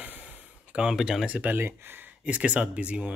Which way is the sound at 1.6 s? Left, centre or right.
Right.